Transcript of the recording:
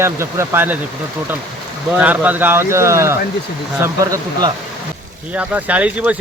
आमच्या पुऱ्या पाण्याचे कुठं टोटल 4-5 गावाचा संपर्क तुटला. ही आता शाळेची बस.